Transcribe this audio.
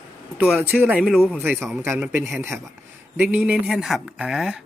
ตัวชื่ออะไรไม่รู้ผมใส่2เหมือนกันมันเป็น hand trap อะ deck นี้เน้น hand trap นะ